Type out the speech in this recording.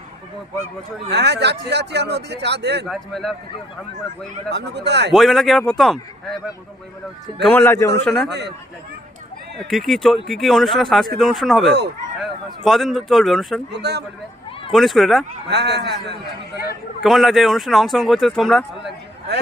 বছরই হ্যাঁ, যাচ্ছি যাচ্ছি, আপনি ওদিকে চা দেন। গাছ মেলা থেকে আরম্ভ করে বই মেলা। আপনি কোথায়? বই মেলা কি এবার প্রথম? হ্যাঁ, এবার প্রথম বই মেলা হচ্ছে। কেমন লাগছে অনুষ্ঠানে? ভালো লাগছে। কি কি অনুষ্ঠান, সাংস্কৃতিক অনুষ্ঠান হবে? হ্যাঁ, ওখানে কদিন চলবে অনুষ্ঠান? চলবে। কোন স্কুল এটা? হ্যাঁ। উচ্চ বিদ্যালয়। কেমন লাগছে এই অনুষ্ঠানে অংশগ্রহণ করতে তোমরা? ভালো লাগছে।